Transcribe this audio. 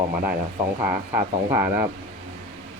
อกมาได้นะสองขาขาดสองขานะครับ